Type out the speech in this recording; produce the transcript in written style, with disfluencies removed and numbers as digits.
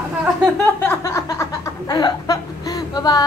Bye bye.